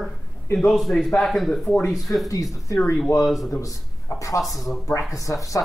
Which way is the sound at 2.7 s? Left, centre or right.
Left.